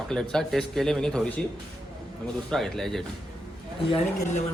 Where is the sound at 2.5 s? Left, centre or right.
Centre.